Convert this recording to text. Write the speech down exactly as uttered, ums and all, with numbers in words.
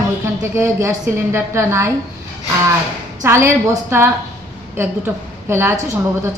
ওইখান থেকে গ্যাস সিলিন্ডারটা নাই, আর চালের বস্তা এক দুটো ফেলা আছে সম্ভবত।